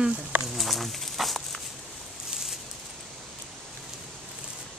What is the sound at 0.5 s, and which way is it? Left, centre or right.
Insect, centre.